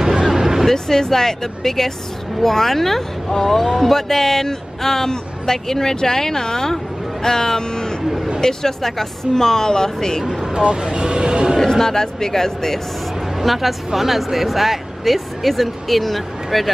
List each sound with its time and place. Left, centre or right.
0.0 s a sound: centre
0.7 s speech: centre
3.5 s speech: centre
3.9 s speech: centre
10.5 s speech: right
11.8 s speech: centre
13.4 s a woman's voice: centre